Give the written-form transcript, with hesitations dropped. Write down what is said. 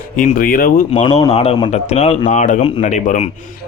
இன்று இரவு மனோ நாடக மன்றத்தினால் நாடகம் நடைபெறும்.